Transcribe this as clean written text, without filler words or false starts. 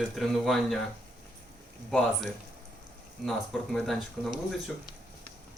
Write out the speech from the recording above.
Тренування бази на спортмайданчику на вулицю.